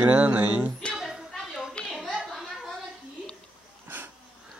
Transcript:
Grana aí.